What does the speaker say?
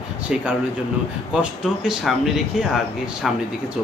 সেই কারণের জন্য কষ্টকে সামনে রেখে আগে সামনের দিকে।